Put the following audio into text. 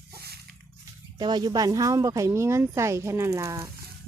แต่ว่าอยู่บ้านเฮาบ่ใครมีเงินใส่แค่นั้นล่ะ